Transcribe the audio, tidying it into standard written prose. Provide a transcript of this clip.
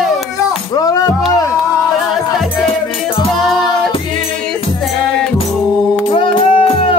Glória! Basta que me toque, Senhor.